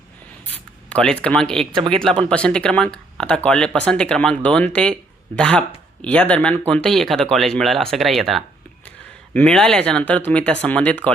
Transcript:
College क्रमांक 1चं बघितलं आपण पसंती क्रमांक. आता कॉलेज पसंती क्रमांक 2 ते 10 या दरम्यान कोणतंही एखादं कॉलेज मिळालं असं ग्राह्य धरा. मिळाल्याच्यानंतर तुम्ही त्या संबंधित कॉलेज.